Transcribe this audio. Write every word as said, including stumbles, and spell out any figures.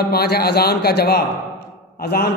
पाँच है अजान का जवाब। अजान।